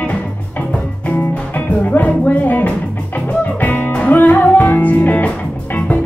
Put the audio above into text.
The right way. I want you.